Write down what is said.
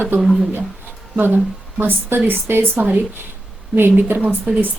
सतवून घेऊया. बघा, मस्त दिसतेच भारी मेहंदी तर मस्त दिसते.